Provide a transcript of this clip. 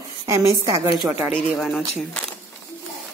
MS કાગળ ચોંટાડી દેવાનો છે.